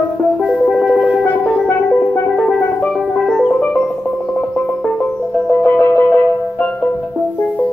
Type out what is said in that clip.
(no speech)